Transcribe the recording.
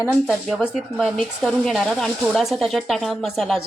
नंतर व्यवस्थित मिक्स करून घेणार आहोत आणि थोडासा त्याच्यात टाकणार मसाला.